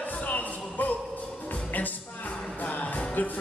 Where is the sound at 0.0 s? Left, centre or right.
Left.